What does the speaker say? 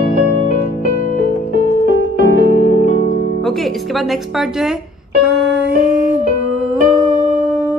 Okay, इसके बाद next part जो है हाई लो।